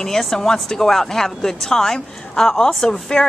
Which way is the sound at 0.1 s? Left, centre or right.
Centre.